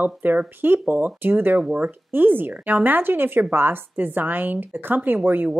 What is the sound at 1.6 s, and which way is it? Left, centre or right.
Speech, right.